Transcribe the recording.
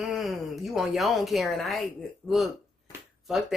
You on your own, Karen. I ain't, look, fuck that.